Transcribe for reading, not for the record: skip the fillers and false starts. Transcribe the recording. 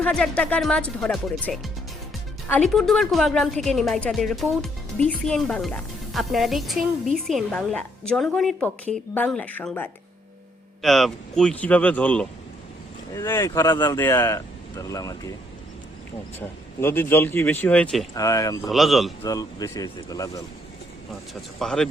হাজার টাকার মাছ ধরা পড়েছে। আলিপুরদুয়ার কুমারগ্রাম থেকে নিমাই চাঁদের রিপোর্ট, বিসিএন বাংলা। আপনারা দেখছেন বিসিএন বাংলা, জনগণের পক্ষে বাংলা সংবাদ। কই কিভাবে ধরলো? এই যে খরা জাল দিয়া ধরলাম আর কি। আচ্ছা, নদীর জল কি বেশি হয়েছে? হ্যাঁ, এখন ঘোলা জল? জল বেশি হয়েছে, ঘোলা জল। আচ্ছা আচ্ছা, পাহাড়ে।